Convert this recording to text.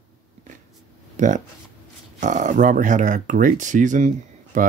That Robert had a great season, but